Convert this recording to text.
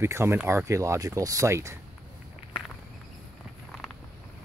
Become an archaeological site.